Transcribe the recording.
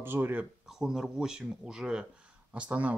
Обзоре Honor 8 уже останавливаюсь.